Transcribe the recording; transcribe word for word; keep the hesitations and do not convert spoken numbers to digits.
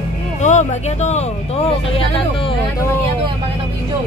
Tuh, Mbak Gia tuh, tuh kelihatan tuh, tuh. Nah, Mbak Gia tuh yang pakai topi hijau.